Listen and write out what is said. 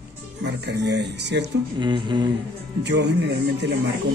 Marcaría ahí, ¿cierto? Yo generalmente la marco.